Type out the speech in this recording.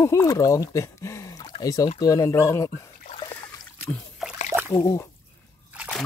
ร้องแต่ไอ้สองตัวนั้นร้องครับ โอ้โห